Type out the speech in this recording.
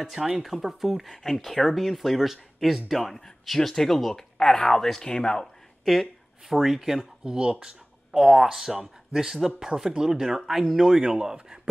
Italian comfort food and Caribbean flavors is done. Just take a look at how this came out. It freaking looks awesome. This is the perfect little dinner I know you're gonna love.